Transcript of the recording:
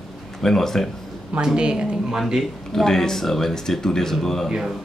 When was that? Monday, I think. Monday. Today is Wednesday, 2 days ago lah. Yeah.